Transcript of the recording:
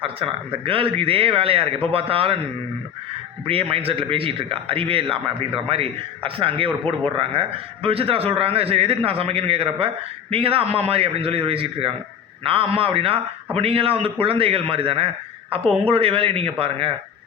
அர்ச்சனா இந்த கேர்ளுக்கு இதே வேலையாக இருக்குது, எப்போ பார்த்தாலும் இப்படியே மைண்ட் செட்டில் பேசிகிட்டு இருக்கா, அறிவே இல்லாமல் அப்படின்ற மாதிரி அர்ச்சனா அங்கேயே ஒரு போடு போடுறாங்க. இப்போ விசித்ரா சொல்கிறாங்க, சரி எதுக்கு நான் சமைக்கணும்னு கேட்குறப்ப நீங்கள் தான் அம்மா மாதிரி அப்படின்னு சொல்லி பேசிகிட்டு இருக்காங்க. நான் அம்மா அப்படின்னா அப்போ நீங்களாம் வந்து குழந்தைகள் மாதிரி தானே, அப்போ உங்களுடைய வேலையை நீங்கள் பாருங்கள்.